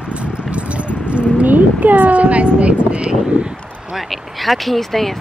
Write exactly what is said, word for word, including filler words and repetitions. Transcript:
Nico. Such a nice day today. Right. How can you stay in?